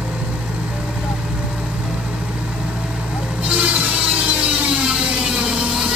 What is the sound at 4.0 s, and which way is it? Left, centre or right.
Ratchet, right.